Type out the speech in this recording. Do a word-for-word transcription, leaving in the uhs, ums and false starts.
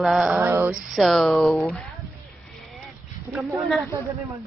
Hello. So, Kamu na.